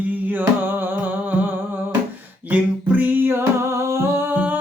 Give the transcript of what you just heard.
N Priya.